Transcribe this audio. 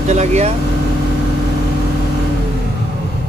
चला गया।